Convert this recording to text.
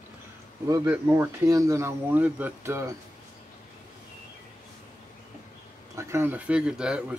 A little bit more tin than I wanted, but I kind of figured that with